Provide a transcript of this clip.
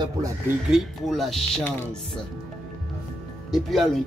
Pour la gris-gris, pour la chance. Et puis à